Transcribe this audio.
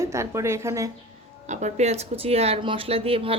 তারপরে এখানে আবার পেঁয়াজ কুচি আর মশলা দিয়ে ভালো।